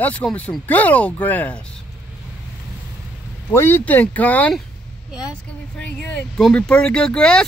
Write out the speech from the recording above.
That's going to be some good old grass. What do you think, Con? Yeah, it's going to be pretty good. Going to be pretty good grass?